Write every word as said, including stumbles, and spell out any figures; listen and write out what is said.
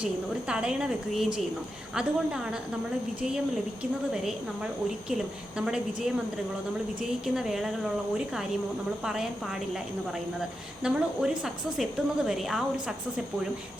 ചെയ്യുന്നു, ഒരു തടയണ വെക്കുകയും ചെയ്യുന്നു. അതുകൊണ്ടാണ് നമ്മൾ വിജയം ലഭിക്കുന്നത് വരെ നമ്മൾ ഒരിക്കലും നമ്മുടെ വിജയമന്ത്രങ്ങളോ നമ്മൾ വിജയിക്കുന്ന വേളകളിലുള്ള ഒരു കാര്യമോ നമ്മൾ പറയാൻ പാടില്ല എന്ന് പറയുന്നത്. നമ്മൾ ഒരു സക്സസ് എത്തുന്നത് വരെ ആ ഒരു സക്സസ് എപ്പോഴും.